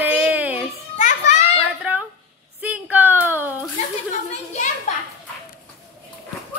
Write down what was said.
3, 4, 5. Los que comen hierba.